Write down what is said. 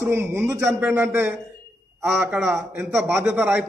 Room ముందు చనిపోయిందంటే అక్కడ ఎంత బాధ్యత.